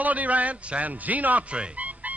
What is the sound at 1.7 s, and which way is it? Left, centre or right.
Music, right.